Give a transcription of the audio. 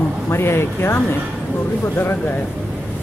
Моря и океаны, но рыба дорогая.